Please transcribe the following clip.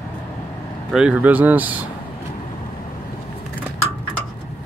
Ready for business?